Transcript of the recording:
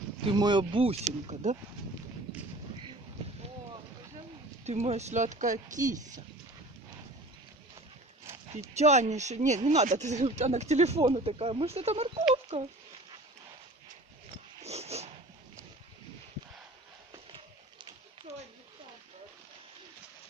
Ты моя бусинка, да? Ты моя сладкая киса. Ты тянешь. Не, не надо, ты, она к телефону такая. Может, это морковка?